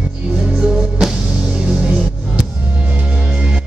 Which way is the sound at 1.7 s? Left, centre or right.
Right.